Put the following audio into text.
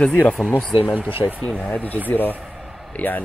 جزيرة في النص زي ما أنتم شايفين، هذه جزيرة يعني.